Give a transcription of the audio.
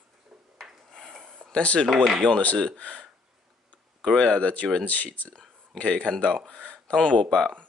但是如果你用的是 Gorilla 的棘轮起子，你可以看到，当我把